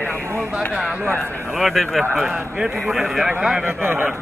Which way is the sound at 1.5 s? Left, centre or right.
Centre.